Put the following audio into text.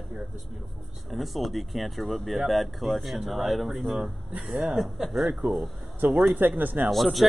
Here at this beautiful facility. And this little decanter wouldn't be a bad collection decanter, right, item for. Yeah, very cool. So where are you taking us now? So check.